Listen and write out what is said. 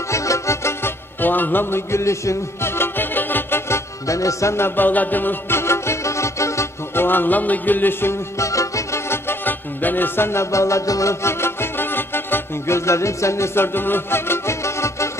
O anlamlı gülüşün beni sana bağladı mı? O anlamlı gülüşün beni sana bağladı mı? Gözlerim seni sordu mu?